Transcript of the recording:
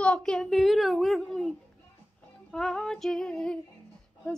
Look at video with me.